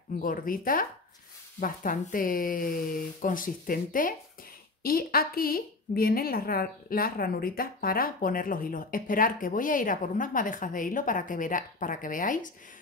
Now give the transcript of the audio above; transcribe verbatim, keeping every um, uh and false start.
Gordita, bastante consistente. Y aquí vienen las ra-, las ranuritas para poner los hilos. Esperar, que voy a ir a por unas madejas de hilo para que, verá, para que veáis.